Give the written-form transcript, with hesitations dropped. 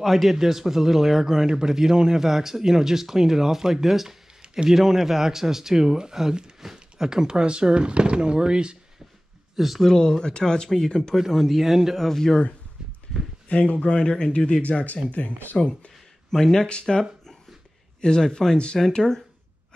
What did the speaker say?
I did this with a little air grinder, but if you don't have access, just cleaned it off like this. If you don't have access to a compressor, no worries. This little attachment you can put on the end of your angle grinder and do the exact same thing. So my next step is I find center.